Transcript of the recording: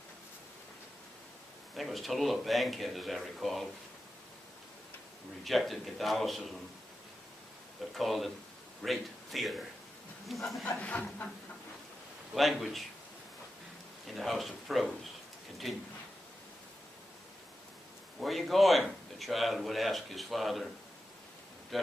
I think it was Tallulah Bankhead, as I recall, who rejected Catholicism, but called it great theater. Language in the House of Prose continued. Where are you going? The child would ask his father.